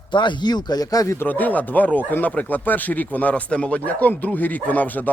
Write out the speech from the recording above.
Та гілка, яка відродила 2 роки. Наприклад, перший рік вона росте молодняком, другий рік вона вже дала.